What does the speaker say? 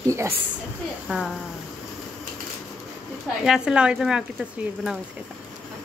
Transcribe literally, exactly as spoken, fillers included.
Yes, हाँ, ऐसे लाओ तो मैं आपकी तस्वीर बनाऊँ इसके साथ।